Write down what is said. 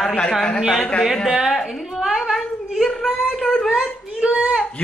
Tarikannya itu beda. Ini live anjir, keren banget, gila.